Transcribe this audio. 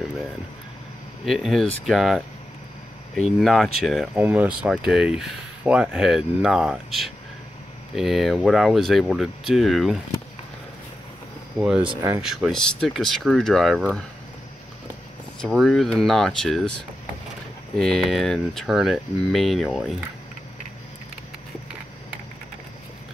In. It has got a notch in it, almost like a flathead notch. And what I was able to do was actually stick a screwdriver through the notches and turn it manually.